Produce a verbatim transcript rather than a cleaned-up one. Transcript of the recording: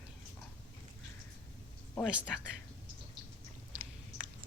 Ось так.